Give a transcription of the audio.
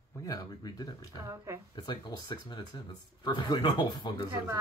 Well, yeah, we did everything. Oh, okay. It's like almost 6 minutes in. That's perfectly normal for Funko Citizen.